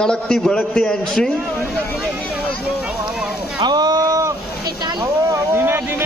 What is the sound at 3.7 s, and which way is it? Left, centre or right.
Boat, right.